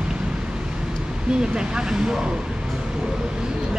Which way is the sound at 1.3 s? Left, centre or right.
Centre.